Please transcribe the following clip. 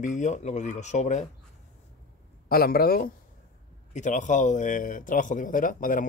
Vídeo, lo que os digo, sobre alambrado y trabajo de madera, madera.